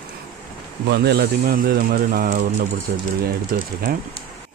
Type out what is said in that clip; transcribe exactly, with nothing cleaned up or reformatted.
இப்போ வந்து எல்லாத்தையுமே வந்து இதை மாதிரி நான் உருண்டை பிடிச்சி வச்சுருக்கேன், எடுத்து வச்சுருக்கேன்.